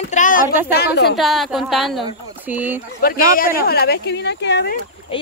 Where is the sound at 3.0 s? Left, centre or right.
Left.